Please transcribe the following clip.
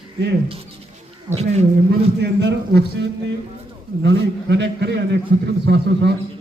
એ આપણે એમ્બ્યુલન્સની અંદર ઓક્સિજનની નળી કનેક્ટ કરી અને કૃત્રિમ શ્વાસોશ્વાસ.